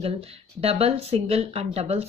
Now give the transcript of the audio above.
Double, single and double.